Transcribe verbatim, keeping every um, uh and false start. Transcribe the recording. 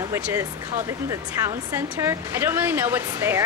Which is called, I think, the Town Center. I don't really know what's there.